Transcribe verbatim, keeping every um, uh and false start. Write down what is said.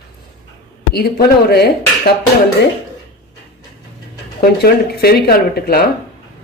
இது போல் ஒரு கப்பில் வந்து கொஞ்சோண்டு ஃபெவிகால் விட்டுக்கலாம்.